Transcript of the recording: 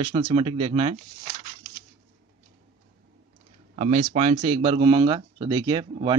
Symmetric देखना है। अब मैं इस पॉइंट से एक बार घुमाऊंगा तो देखिए 1।